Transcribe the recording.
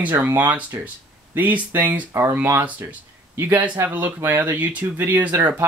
Things are monsters. These things are monsters. You guys have a look at my other YouTube videos that are